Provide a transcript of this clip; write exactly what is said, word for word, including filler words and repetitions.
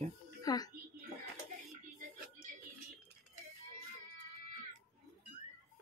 हाँ।